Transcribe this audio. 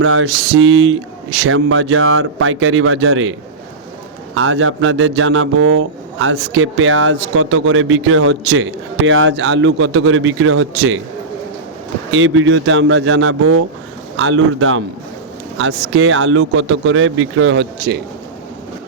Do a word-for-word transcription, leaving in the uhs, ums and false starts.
আমরা আসছি শ্যামবাজার পাইকারি বাজারে। আজ আপনাদের জানাবো আজকে পেঁয়াজ কত করে বিক্রয় হচ্ছে, পেঁয়াজ আলু কত করে বিক্রয় হচ্ছে। এই ভিডিওতে আমরা জানাবো আলুর দাম, আজকে আলু কত করে বিক্রয় হচ্ছে।